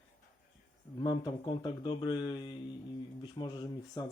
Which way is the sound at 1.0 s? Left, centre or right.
Centre.